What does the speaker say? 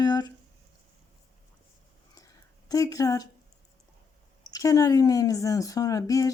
Tekrar kenar ilmeğimizden sonra bir.